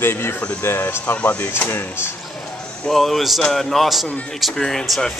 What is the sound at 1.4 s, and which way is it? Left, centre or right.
Speech, left.